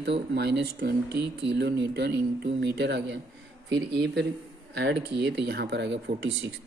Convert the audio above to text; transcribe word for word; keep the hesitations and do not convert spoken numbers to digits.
तो minus twenty kilo newton into metre आ गया। फिर ए पर ऐड किए तो यहाँ पर आ गया फोर्टी सिक्स।